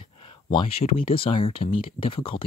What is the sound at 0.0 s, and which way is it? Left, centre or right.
Speech, centre.